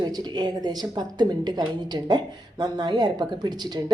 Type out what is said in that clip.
വെച്ചിട്ട് ഏകദേശം 10 മിനിറ്റ് കഴിഞ്ഞിട്ടുണ്ട്. നന്നായി അരപ്പൊക്കെ പിടിച്ചിട്ടുണ്ട്.